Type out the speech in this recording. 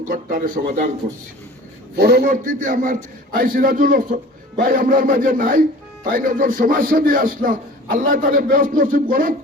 সংকটটারে সমাধান করছি। পরবর্তীতে আমার আই সিরাজুল ভাই আমরার মাঝে নাই, তাই নজর সমাজসেবী আসলা, আল্লাহ তারে বেশ নসিব করুক।